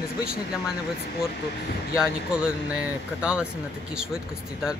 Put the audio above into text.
Незвичний для мене вид спорту. Я ніколи не каталася на такій швидкості.